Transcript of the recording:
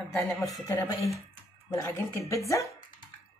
نبدأ نعمل فطيره بقى إيه من عجينه البيتزا.